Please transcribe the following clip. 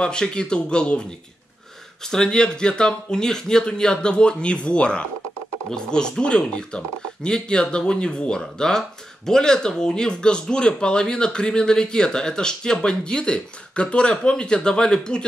Вообще какие-то уголовники. В стране, где там у них нету ни одного не вора. Вот в Госдуре у них там нет ни одного не вора, да? Более того, у них в Госдуре половина криминалитета. Это ж те бандиты, которые, помните, давали Путину.